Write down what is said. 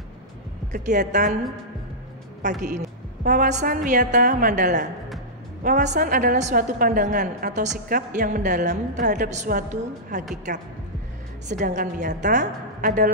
Kegiatan pagi ini. Wawasan Wiyata Mandala. Wawasan adalah suatu pandangan atau sikap yang mendalam terhadap suatu hakikat. Sedangkan wiyata adalah